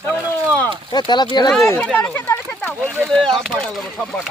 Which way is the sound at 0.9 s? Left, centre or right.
Left.